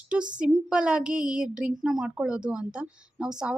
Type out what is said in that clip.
ಎಷ್ಟು ಸಿಂಪಲಾಗಿ ಈ ಡ್ರಿಂಕ್ನ ಮಾಡ್ಕೊಳ್ಳೋದು ಅಂತ. ನಾವು.